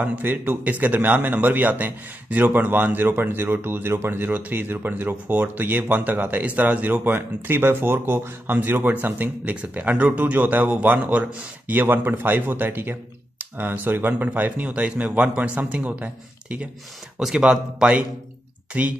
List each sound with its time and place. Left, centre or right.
0.0 s speech: right